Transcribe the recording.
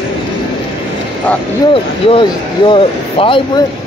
You're vibrant.